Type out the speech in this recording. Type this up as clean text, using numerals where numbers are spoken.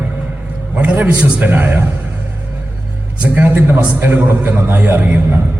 വളരെ വിശ്വസ്തനായ, സക്കാത്തിന്റെ മസ്അലകളൊക്കെ നന്നായി അറിയുന്ന.